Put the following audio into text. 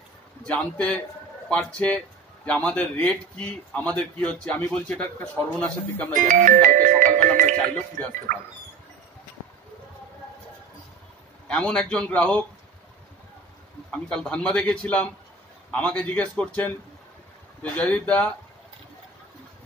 জানতে পারছে যে আমাদের রেট কি, আমাদের কি হচ্ছে। আমি বলছি এটা একটা সর্বনাশের দিকে আমরা যাচ্ছি, কালকে সকালবেলা আমরা চাইলেও ফিরে আসতে পারবো। এমন একজন গ্রাহক, আমি কাল ধানবাদে গেছিলাম, আমাকে জিজ্ঞেস করছেন যে জয়দীপ দা,